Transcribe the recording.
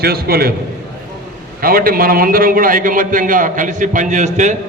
చేసుకోలేదు. కాబట్టి మనమందరం కూడా ఐకమత్యంగా కలిసి పనిచేస్తే.